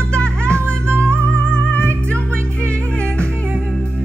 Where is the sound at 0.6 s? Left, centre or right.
Right.